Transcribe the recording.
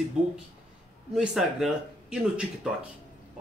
Facebook, no Instagram e no TikTok.